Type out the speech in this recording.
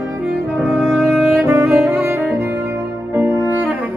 (no speech)